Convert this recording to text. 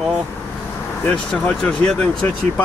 O jeszcze chociaż jeden trzeci.